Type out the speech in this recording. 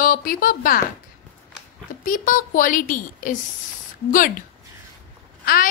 The paper bag, the paper quality is good. I